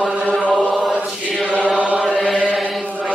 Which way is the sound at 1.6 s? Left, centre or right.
Right.